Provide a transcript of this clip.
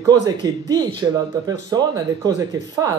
Cose che dice l'altra persona, le cose che fa.